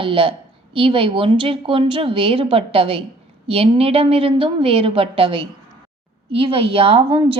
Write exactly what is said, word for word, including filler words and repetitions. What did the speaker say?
அல்ல. இவை ஒன்றிற்கொன்று வேறுபட்டவை. என்னிடமிருந்தும் வேறுபட்டவை. இவை யாவும்.